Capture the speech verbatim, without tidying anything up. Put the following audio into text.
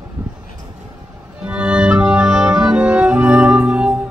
(no speech)